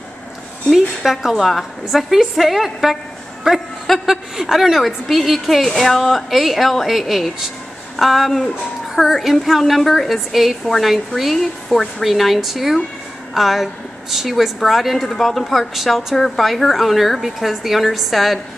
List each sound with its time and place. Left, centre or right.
0.7 s a woman's voice: centre
16.2 s a woman's voice: centre